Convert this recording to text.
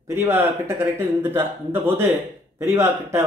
பெரியவா கிட்ட கரெக்டாக இருந்துட்டா. இருந்தபோது பெரியவா கிட்ட